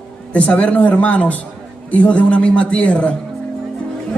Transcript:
De sabernos hermanos, hijos de una misma tierra.